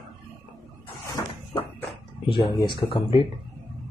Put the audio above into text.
ये आ गया इसका कंप्लीट।